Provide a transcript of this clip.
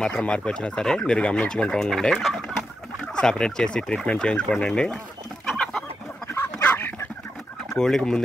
మాత్రం మార్పు వచ్చినా సరే మీరు గమనించుకుంటూ ఉండండి. సపరేట్ చేసి ట్రీట్మెంట్ చేయించుకోండి. కోళ్ళకి ముందు.